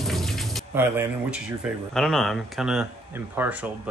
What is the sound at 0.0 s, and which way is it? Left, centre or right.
Speech, centre.